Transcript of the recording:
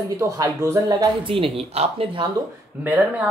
की तो हाइड्रोजन लगा है, जी नहीं। आपने ध्यान दो, मिरर में।